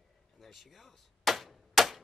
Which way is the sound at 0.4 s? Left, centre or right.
Centre.